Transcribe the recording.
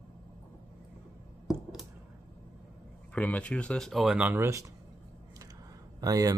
Pretty much useless. Oh, and on wrist, I am